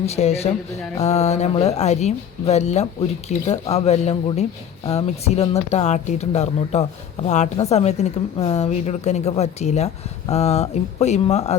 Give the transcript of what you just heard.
ശേഷം നമ്മൾ അരിയും വെല്ലം ഉരുക്കിയിട്ട് ആ വെല്ലം കൂടി മിക്സിയിലൊന്നിട്ട് ആട്ടിയിട്ടുണ്ടായിരുന്നു കേട്ടോ. അപ്പോൾ ആട്ടുന്ന സമയത്ത് എനിക്ക് വീഡിയോ എടുക്കാൻ എനിക്ക് പറ്റിയില്ല. ഇപ്പോൾ ഇമ്മ.